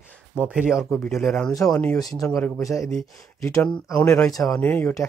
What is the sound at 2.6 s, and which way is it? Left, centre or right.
Speech, left.